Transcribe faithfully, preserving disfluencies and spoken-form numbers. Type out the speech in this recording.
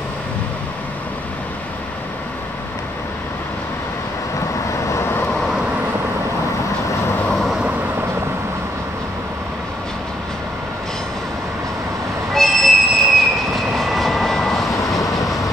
(no speech)